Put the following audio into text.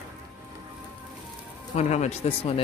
I wonder how much this one